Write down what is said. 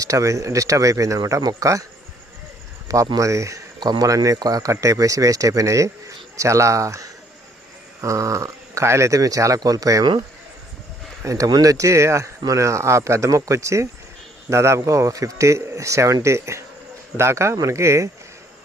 Disturb అయిపోయింది అనమాట మొక్క. పాపం అది కొమ్మలన్నీ కట్ అయిపోయి వేస్ట్ అయిపోయినాయి. చాలా కాయలు అయితే మేము చాలా కోల్పోయాము. ఇంతకుముందు వచ్చి మన ఆ పెద్ద మొక్క వచ్చి దాదాపుగా 50-70 దాకా మనకి.